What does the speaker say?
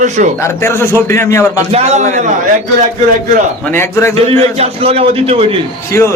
1300। আর 1300 সব দিন আমি আবার না না না, এক জোড়া এক জোড়া এক জোড়া। মানে এক জোড়া এক জোড়া। ডেলিভারি চার্জ লগে আবার দিতে বলি। শিওর।